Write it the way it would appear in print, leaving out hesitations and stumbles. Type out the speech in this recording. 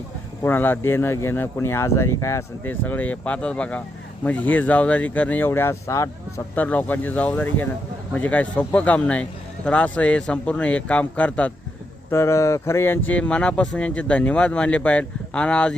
कोणाला देणं घेणं, कोणी आजारी काय असेल ते सगळं हे पाहतात बघा. म्हणजे हे जबाबदारी करणं, एवढ्या 60-70 लोकांची जबाबदारी घेणं म्हणजे काय सोपं काम नाही. तर असं हे संपूर्ण हे काम करतात. तर खरं यांचे मनापासून यांचे धन्यवाद मानले पाहिजे. आणि आज.